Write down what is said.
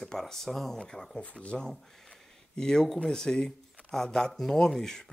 Separação, aquela confusão. E eu comecei a dar nomes.